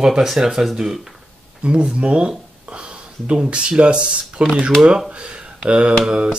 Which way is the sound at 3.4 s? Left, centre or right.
Right.